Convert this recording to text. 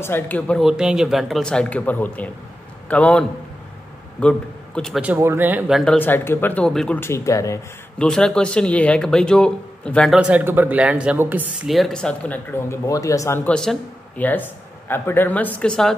Side के ऊपर होते हैं या वेंट्रल साइड के ऊपर होते हैं? Come on, good. कुछ बच्चे बोल रहे हैं वेंट्रल साइड के ऊपर, तो वो बिल्कुल ठीक कह रहे हैं। दूसरा क्वेश्चन ये है कि भाई जो वेंट्रल साइड के ऊपर ग्लैंड्स हैं वो किस लेयर के साथ कनेक्टेड होंगे? बहुत ही आसान question, yes, epidermis के साथ।